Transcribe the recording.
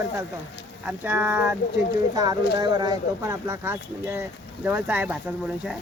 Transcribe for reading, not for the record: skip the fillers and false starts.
चालतो. आमच्या चिंचोलीचा अरुण ड्रायव्हर आहे, तो पण आपला खास म्हणजे जवळचा आहे, भाचाच बोलून.